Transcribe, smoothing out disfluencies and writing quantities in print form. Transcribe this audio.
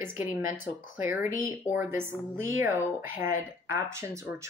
Is getting mental clarity, or this Leo had options or